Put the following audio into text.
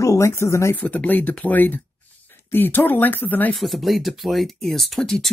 Total length of the knife with the blade deployed. The total length of the knife with the blade deployed is 22.